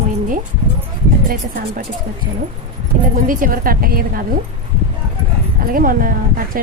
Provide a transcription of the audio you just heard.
పోయింది. కత్తెర అయితే సాన పట్టించుకొచ్చాను. ఇంతకు ముందు చివరి కట్ అయ్యేది కాదు. అలాగే మొన్న కట్.